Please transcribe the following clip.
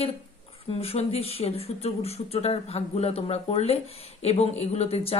সন্ধি সূত্রটার ভাগগুলো তোমরা করলে এবং এগুলোতে যা।